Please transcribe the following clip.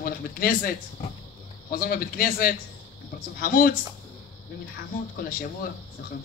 הולך בית כנסת, חוזר מבית כנסת, עם פרצוף חמוץ, ומלחמות כל השבוע. זוכרים.